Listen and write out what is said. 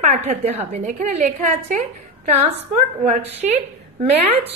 পাঠাতে হবে না। এখানে লেখা আছে transport worksheet match.